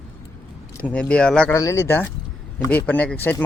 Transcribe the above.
તો મેં બે લાકડા લઈ લીધા, બે પર એક એક સાઈડમાં.